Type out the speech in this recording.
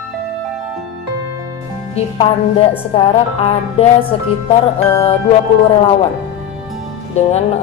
Di Panda sekarang ada sekitar 20 relawan dengan